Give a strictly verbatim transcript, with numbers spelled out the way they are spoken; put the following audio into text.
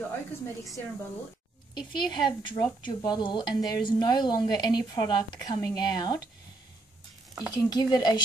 Your O Cosmetics serum bottle. If you have dropped your bottle and there is no longer any product coming out, you can give it a